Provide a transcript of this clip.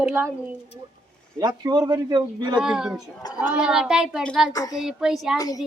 आम्ही. याची वर्गणी ते बिलात गेली तुमची. त्याला टायफॉइड झालता, त्याचे पैसे आम्ही दिले.